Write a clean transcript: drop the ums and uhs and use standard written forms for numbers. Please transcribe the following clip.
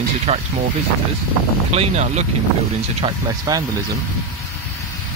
Attract more visitors. Cleaner looking buildings attract less vandalism.